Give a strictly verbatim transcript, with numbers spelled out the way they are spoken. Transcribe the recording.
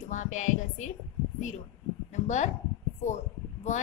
तो वहाँ पे आएगा सिर्फ zero. Number four, one.